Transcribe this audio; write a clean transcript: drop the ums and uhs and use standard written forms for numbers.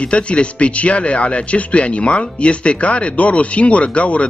Speciale ale acestui animal este că are doar o singură gaură.